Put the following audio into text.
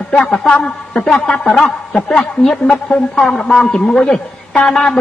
ពះប្រសង សំពះសប្បុរស សំពះញាតិមិត្តភូមិផងរបងជាមួយឯង។ កាលណាបើ